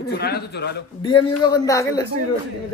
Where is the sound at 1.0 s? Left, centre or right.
Centre.